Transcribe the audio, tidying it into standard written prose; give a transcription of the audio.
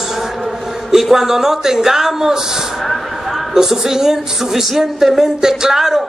Y cuando no tengamos lo suficientemente claro.